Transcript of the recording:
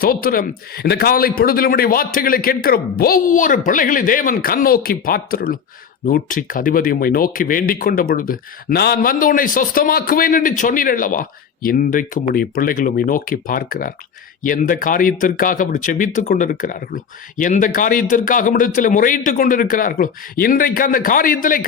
ஸ்தோத்திரம். இந்த காலை பொழுதில் உம்முடைய வார்த்தைகளை கேட்கிற ஒவ்வொரு பிள்ளைகளை தேவன் கண்ணோக்கி பார்த்தருளும். நூற்றுக்கு அதிபதி உம்மை நோக்கி வேண்டிக் கொண்ட பொழுது நான் வந்து உன்னை சொஸ்தமாக்குவேன் என்று சொன்னீர் அல்லவா? இன்றைக்கு உம்முடைய பிள்ளைகள் உம்மை நோக்கி பார்க்கிறார்கள். எந்த காரியத்திற்காக அவர் செபித்துக் கொண்டிருக்கிறார்களோ, எந்த காரியத்திற்காக உம்மிடத்தில் முறையிட்டுக் கொண்டிருக்கிறார்களோ, இன்றைக்கு அந்த காரியத்திலே.